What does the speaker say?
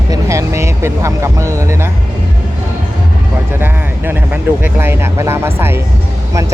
เป็น handmade เป็นทำกับมือเลยนะ กว่าจะได้เนี่ยมันดูไกลๆนะเวลามาใส่มันจะ